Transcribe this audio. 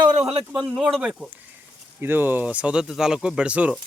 ಅವರ ಹೊಲಕ್ಕೆ ಬಂದು ನೋಡಬೇಕು. ಇದು ಸವದತ್ತಿ ತಾಲೂಕು ಬೆಡಸೂರು.